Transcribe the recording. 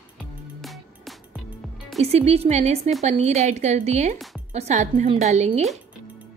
इसी बीच मैंने इसमें पनीर ऐड कर दिए और साथ में हम डालेंगे।